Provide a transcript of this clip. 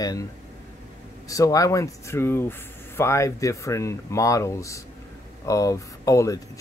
So I went through 5 different models of OLED.